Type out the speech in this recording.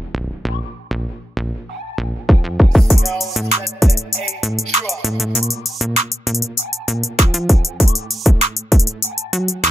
Snows, let the A drop.